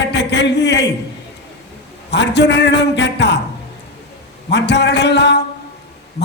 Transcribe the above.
கேட்ட கேள்வியை அர்ஜுனனிடம் கேட்டார். மற்றவர்களெல்லாம்.